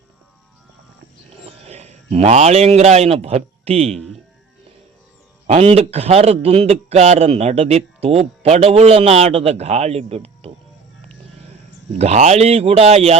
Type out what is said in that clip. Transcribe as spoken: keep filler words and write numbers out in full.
ಮಾಳಿಂಗರಾಯನ ಭಕ್ತಿ ಅಂಧಕಾರ ದುಂಧಕಾರ ನಡೆದಿತ್ತು. ಪಡವುಳ ನಾಡದ ಗಾಳಿ ಬಿಡ್ತು. ಗಾಳಿ ಕೂಡ.